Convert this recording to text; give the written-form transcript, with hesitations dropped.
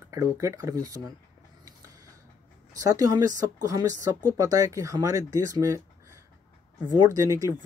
Advocate Arvind सुमन। साथियों, हमें सबको पता है कि हमारे देश में वोट देने के लिए।